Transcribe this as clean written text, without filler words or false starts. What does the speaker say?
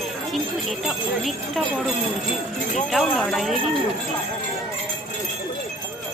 কিন্তু এটা অনেকটা বড় মুরগি, এটাও লড়াইয়েরই মুরগি।